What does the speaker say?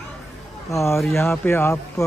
और यहाँ पे आप